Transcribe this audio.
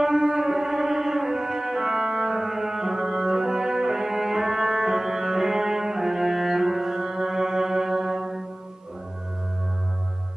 (no speech)